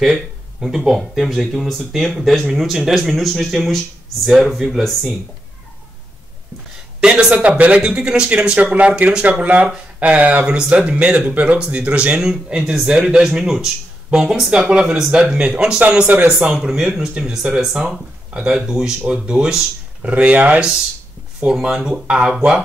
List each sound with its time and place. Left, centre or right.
0.0 s speech: centre
7.0 s speech: centre
15.3 s speech: centre
16.5 s speech: centre
18.3 s speech: centre